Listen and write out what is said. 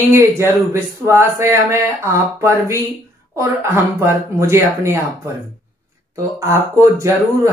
जरूर विश्वास है हमें आप पर भी और हम पर, मुझे अपने आप पर भी। तो आपको जरूर।